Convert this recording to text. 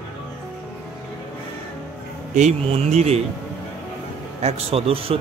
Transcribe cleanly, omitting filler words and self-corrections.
এই মন্দিরে এক সদস্য।